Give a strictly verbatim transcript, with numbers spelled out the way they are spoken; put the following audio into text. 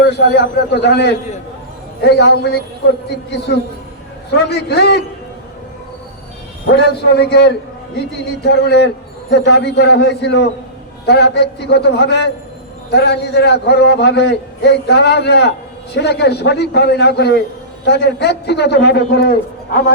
সালে আপনারা তো জানেন, এই আওয়ামী লীগ কর্তৃক কিছু শ্রমিক লীগ হোটেল শ্রমিকের নীতি নির্ধারণের যে দাবি করা হয়েছিল, তারা ব্যক্তিগতভাবে, তারা নিজেরা ঘরোয়াভাবে এই দালালরা সেটাকে সঠিকভাবে না করে তাদের ব্যক্তিগতভাবে করে আমার।